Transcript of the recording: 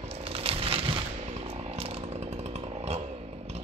(no speech)